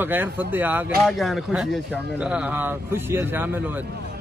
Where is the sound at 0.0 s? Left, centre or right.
Centre.